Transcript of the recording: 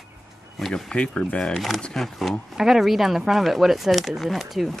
Like a paper bag. That's kind of cool. I got to read on the front of it what it says is in it too.